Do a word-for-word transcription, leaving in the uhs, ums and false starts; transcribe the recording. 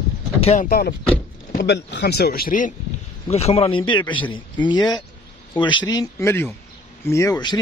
كان طالب قبل خمسة وعشرين، قال لكم راني نبيع ب عشرين، مية وعشرين مليون، مية وعشرين.